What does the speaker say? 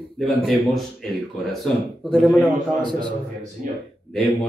Levantemos el corazón. Lo tenemos levantado hacia el Señor. Demos